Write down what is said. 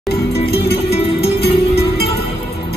(no speech)